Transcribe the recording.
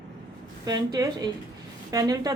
প্যান্টের এই প্যানেলটা।